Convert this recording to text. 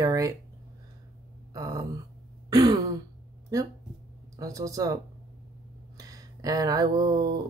All right. Yep, that's what's up. And I will.